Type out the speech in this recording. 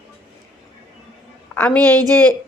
আমি এই যে।